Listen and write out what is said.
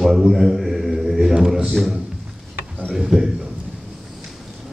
O alguna elaboración al respecto.